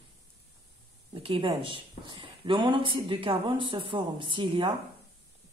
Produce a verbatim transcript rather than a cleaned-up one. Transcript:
ما كيبانش. Le monoxyde de carbone se forme s'il y a.